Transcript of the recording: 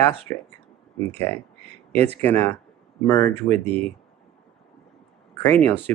Okay, it's going to merge with the cranial.